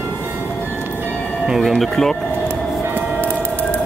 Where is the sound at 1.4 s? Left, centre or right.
Centre.